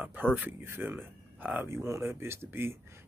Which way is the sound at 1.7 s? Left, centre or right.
Right.